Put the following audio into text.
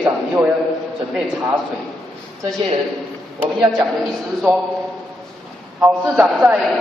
长以后要准备茶水，这些人我们要讲的意思是说，郝市长在。